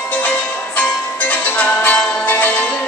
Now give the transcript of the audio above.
I